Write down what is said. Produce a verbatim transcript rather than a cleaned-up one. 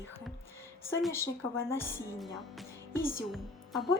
Соняшникове насіння, ізюм або.